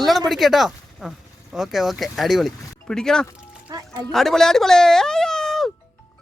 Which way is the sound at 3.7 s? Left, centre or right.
Right.